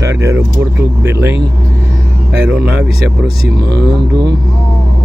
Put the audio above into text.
Tarde, aeroporto Belém, aeronave se aproximando.